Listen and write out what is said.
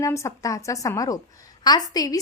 सप्ताहाचा समारोप आज 23.